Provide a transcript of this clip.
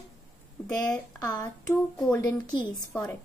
There are two golden keys for it.